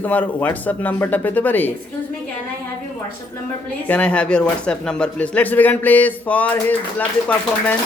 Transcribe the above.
তোমার হোয়াটসঅ্যাপ নাম্বারটা পেতে পারি? Excuse me, can I have your WhatsApp number, please? Can I have your WhatsApp number, please? Let's begin, please, for his lovely performance.